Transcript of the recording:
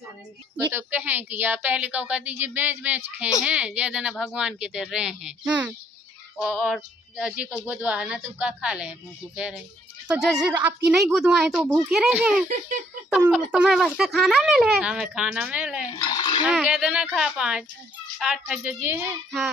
वो तो कहें कि या पहले कहो कहती जी बेच बेच खे हैं, जे देना भगवान के दे रहे हैं। और जी को गोदवा है ना तो का खा ले भूखू कह रहे। तो जैसे आपकी नहीं गुदवा है तो भूखे रह गए। तुम्हें बस का खाना मिले? हमें खाना मिले। हम कह देना खा 5 8 जजे हैं। हाँ।